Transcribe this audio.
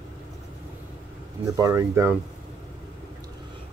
And they're burrowing down.